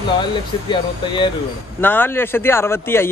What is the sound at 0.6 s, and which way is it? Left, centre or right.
A man's voice, centre.